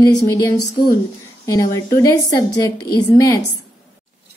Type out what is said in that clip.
English Medium School and our today's subject is Maths.